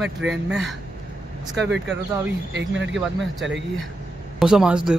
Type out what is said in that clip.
मैं ट्रेन में इसका वेट कर रहा था, अभी 1 मिनट के बाद में चलेगी। मौसम आज।